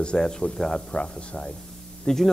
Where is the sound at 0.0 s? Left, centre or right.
Left.